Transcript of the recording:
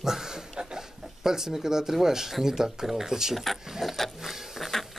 Пальцами, когда отрываешь, не так кровоточит.